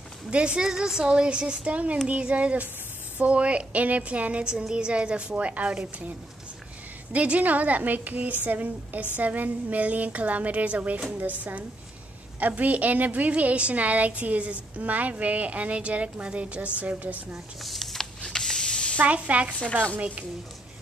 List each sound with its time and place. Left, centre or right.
0.3 s a woman's voice: right
17.6 s a sound: centre
18.2 s printer: centre
19.0 s a woman's voice: right